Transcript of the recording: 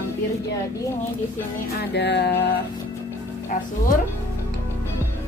Hampir jadi nih, di sini ada kasur.